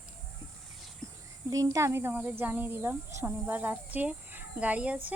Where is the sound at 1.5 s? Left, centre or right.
Right.